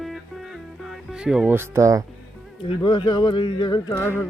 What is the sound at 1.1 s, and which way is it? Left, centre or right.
Speech, centre.